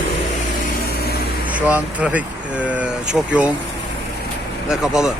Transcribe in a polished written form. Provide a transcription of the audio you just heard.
Şu an trafik çok yoğun ve kapalı.